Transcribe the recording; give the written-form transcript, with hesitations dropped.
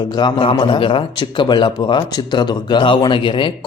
Ramanagara, Chikkaballapur, Chitradurga, Davanagere.